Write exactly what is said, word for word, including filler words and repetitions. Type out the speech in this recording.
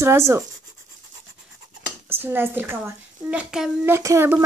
Сразу вспоминается реклама. Мягкая, мягкая бумага.